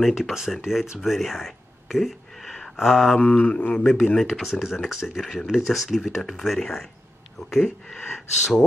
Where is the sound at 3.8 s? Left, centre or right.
Centre.